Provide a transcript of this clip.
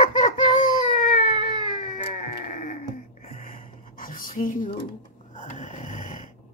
I see you.